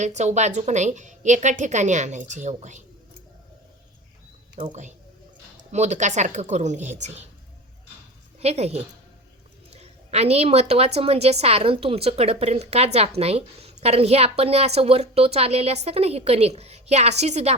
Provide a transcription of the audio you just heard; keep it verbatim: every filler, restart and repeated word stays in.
चौबाजू का नाही एका ठिकाणी आणायची. हो काय, हो काय, मोदकासारखं करून घ्यायचं हे काय हे. आणि महत्त्वाचं म्हणजे सारण तुमचं कडेपर्यंत का जात नाही, कारण हे आपण असं वर टोच आलेले असतं का नाही, हे कणिक हे अशीच दाब.